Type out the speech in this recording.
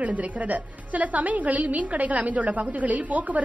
எழுந்திருக்கிறது. சில சமயங்களில் மீன் கடைகள் அமைந்துள்ள பகுதிகளில் போக்குவரத்து.